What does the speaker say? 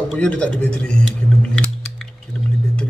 Rupanya dia tak ada bateri, kena beli bateri.